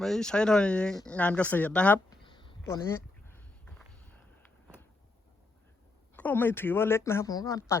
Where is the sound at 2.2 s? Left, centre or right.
Centre.